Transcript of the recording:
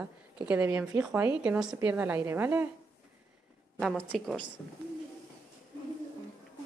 Que quede bien fijo ahí, que no se pierda el aire, ¿vale? Vamos, chicos.